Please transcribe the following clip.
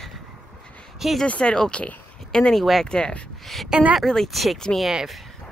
He just said, okay. And then he whacked off. And that really ticked me off.